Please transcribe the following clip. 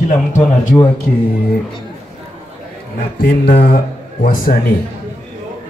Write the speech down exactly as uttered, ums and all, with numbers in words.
Kila mtu anajua que napenda wasanii.